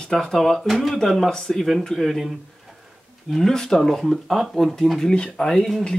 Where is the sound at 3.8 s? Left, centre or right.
Centre.